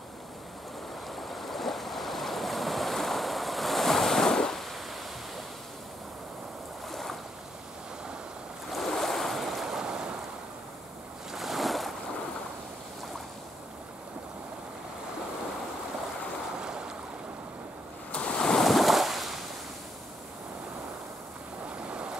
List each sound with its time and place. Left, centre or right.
1.0 s waves: centre
6.9 s boat: centre
8.7 s waves: centre
9.7 s waves: centre
11.3 s boat: centre
16.5 s stream: centre
18.1 s waves: left
18.6 s waves: centre
21.6 s waves: right